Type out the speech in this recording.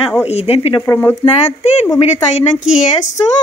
O Eden, pinopromote natin. Bumili tayo ng keso.